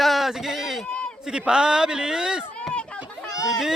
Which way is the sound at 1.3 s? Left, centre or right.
Centre.